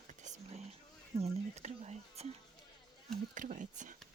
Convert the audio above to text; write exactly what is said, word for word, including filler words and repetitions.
Десь має. Ні, не відкривається. А, відкривається.